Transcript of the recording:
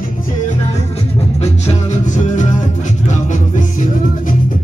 Tonight, but Charlotte's where I wanna miss you.